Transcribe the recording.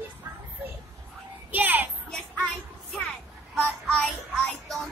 Yes, I can, but I don't.